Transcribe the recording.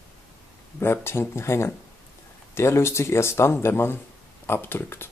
bleibt hinten hängen. Der löst sich erst dann, wenn man abdrückt.